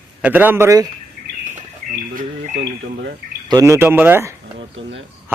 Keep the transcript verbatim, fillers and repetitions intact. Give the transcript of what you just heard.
എത്ര number? Number തൊണ്ണൂറ്റൊമ്പത്. തൊണ്ണൂറ്റൊമ്പത്. അറുപത്തൊന്ന്.